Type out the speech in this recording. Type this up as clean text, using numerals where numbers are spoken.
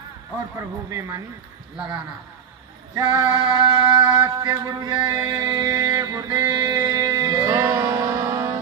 और प्रभु में मन लगाना। सत्य गुरु जय गुरुदेव।